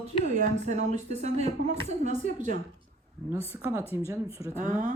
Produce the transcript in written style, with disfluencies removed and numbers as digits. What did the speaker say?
Yani sen onu istesen de yapamazsın ki. Nasıl yapacaksın? Nasıl kanatayım canım suratımı? Aa.